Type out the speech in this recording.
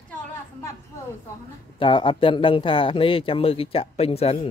ចោលសម្រាប់ធ្វើសោះណា។ តើអត់ទាន់ដឹងថានេះចាំមើលគេចាក់ពេញសិន។